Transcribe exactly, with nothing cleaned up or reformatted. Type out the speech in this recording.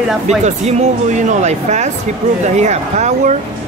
Because he moved, you know, like fast. He proved that he had power.